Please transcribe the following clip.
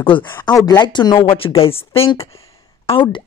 Because I would like to know what you guys think. I would.